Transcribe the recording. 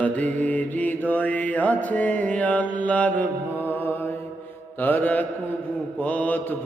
যাদের হৃদয়ে আছে আল্লাহর ভয়, তারা কভু পথ।